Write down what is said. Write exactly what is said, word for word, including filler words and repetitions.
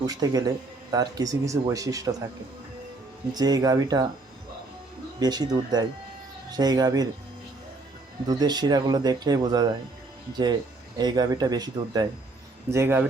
পুষতে গেলে তার কিছু কিছু বৈশিষ্ট্য থাকে। যে গাভীটা বেশি দুধ দেয় সেই গাভীর দুধের শিরাগুলো দেখলেই বোঝা যায় যে এই গাভীটা বেশি দুধ দেয়। যে গাভী।